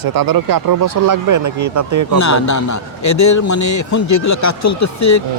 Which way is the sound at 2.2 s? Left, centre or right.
Left.